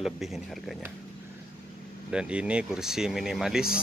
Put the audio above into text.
Lebih ini harganya. Dan ini kursi minimalis.